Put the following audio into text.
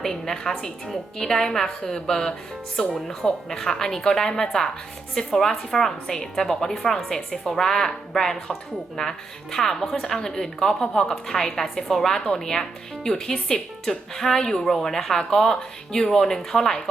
ตินนะคะ สีที่มุกกี้ได้มาคือเบอร์ 06 นะคะ อันนี้ก็ได้มาจาก Sephora ที่ฝรั่งเศส จะบอกว่าที่ฝรั่งเศส Sephora แบรนด์เขาถูกนะ ถามว่าเครื่องสำอางอื่นๆ ก็พอๆกับไทย แต่ Sephora ตัวเนี้ยอยู่ที่ 10.5 ยูโรนะคะ ก็ยูโรหนึ่งเท่าไหร่